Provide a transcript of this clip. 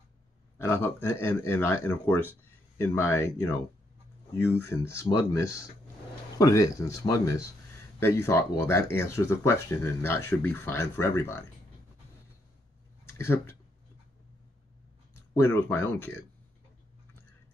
And I thought, and of course, in my, youth and smugness, what it is, and smugness, that you thought, well, that answers the question and that should be fine for everybody. Except when it was my own kid.